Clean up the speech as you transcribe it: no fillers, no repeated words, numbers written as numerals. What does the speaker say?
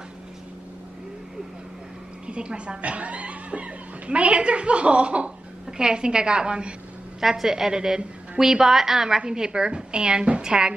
Can you take my socks off? My hands are full. Okay, I think I got one. That's it edited. We bought wrapping paper and tags.